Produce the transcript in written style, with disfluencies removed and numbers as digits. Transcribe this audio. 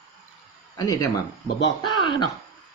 อันนี้แต่มาบ่บอกต้าเนาะ